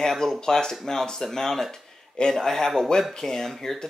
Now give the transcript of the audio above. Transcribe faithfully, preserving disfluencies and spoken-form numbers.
I have little plastic mounts that mount it, and I have a webcam here at the